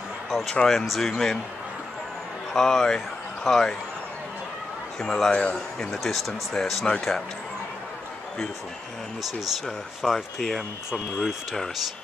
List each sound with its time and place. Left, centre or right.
0.3 s speech: centre
2.5 s speech: centre
5.0 s speech: centre
5.3 s a man's voice: left
5.8 s speech: centre
10.0 s speech: centre
10.9 s speech: centre